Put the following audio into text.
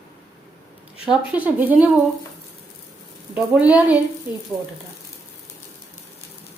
সবশেষে ভেজে নেব ডবল লেয়ারের এই পরোটাটা।